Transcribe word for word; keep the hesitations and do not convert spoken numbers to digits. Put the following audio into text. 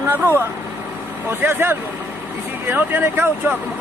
Una grúa o se hace algo. Y si no tiene caucho, como